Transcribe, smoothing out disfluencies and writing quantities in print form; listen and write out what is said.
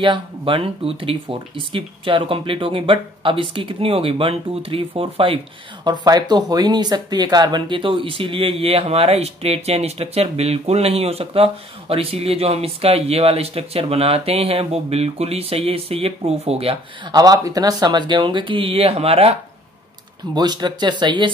1 2 3 4, इसकी चारों कंप्लीट हो गई, बट अब इसकी कितनी हो गई 1 2 3 4 5, और 5 तो हो ही नहीं सकती है कार्बन की, तो इसीलिए ये हमारा straight chain structure बिल्कुल नहीं हो सकता। और इसीलिए जो हम इसका ये वाला स्ट्रक्चर बनाते हैं वो बिल्कुल ही सही है, इससे ये प्रूफ हो गया। अब आप इतना समझ गए होंगे कि ये हमारा वो स्ट्रक्चर सही है।